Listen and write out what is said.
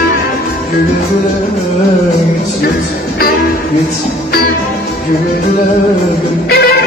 Güle güle git git git, güle güle.